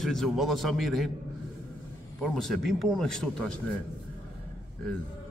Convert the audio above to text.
Shfrytëzu, valla sa mirë hin. Por mos e bim punën kështu tash ne.